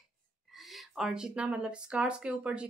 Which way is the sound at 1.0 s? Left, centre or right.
Centre.